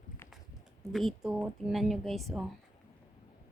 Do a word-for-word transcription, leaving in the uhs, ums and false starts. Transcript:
Dito, tingnan nyo guys, oh.